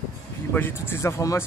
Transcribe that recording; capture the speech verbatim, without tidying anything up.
Puis moi j'ai toutes ces informations.